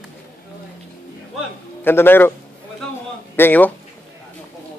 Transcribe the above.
Gente negro. ¿Cómo estamos, Juan? Bien, ¿y vos?